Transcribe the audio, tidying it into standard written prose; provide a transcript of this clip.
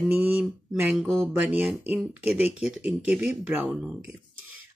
नीम, mango, बनियन, इनके देखिए तो इनके भी ब्राउन होंगे।